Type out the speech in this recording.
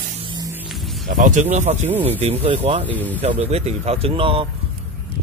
Cả pháo trứng nữa, pháo trứng mình tìm hơi khó, thì mình theo được biết thì pháo trứng nó.